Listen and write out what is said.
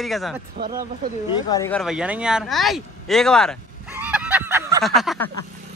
कसम। एक बार भैया नहीं यार, नहीं। एक बार।